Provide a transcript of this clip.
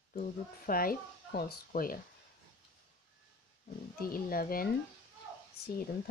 2 root 5 whole square. ꯑꯗꯨꯗꯤ 11 ꯁꯤ ꯑꯗꯨꯝ.